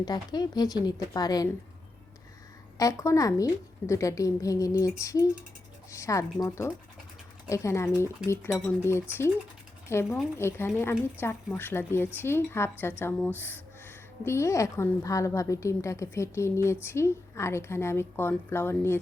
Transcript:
টাকে ভেজে নিতে পারেন। এখন আমি দুটা ডিম ভেঙে নিয়েছি স্বাদ মতো। এখানে আমি বিট লবণ দিয়েছি এবং এখানে আমি চাট মশলা দিয়েছি হাফ চা চামচ দিয়ে এখন ভালোভাবে ডিমটাকে ফেটিয়ে নিয়েছি। আর এখানে আমি কর্নফ্লাওয়ার নিয়েছি।